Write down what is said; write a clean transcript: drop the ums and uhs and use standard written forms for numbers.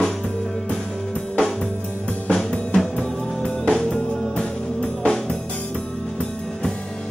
(no speech)